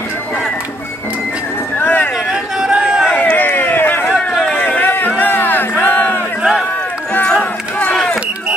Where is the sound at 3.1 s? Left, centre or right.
Left.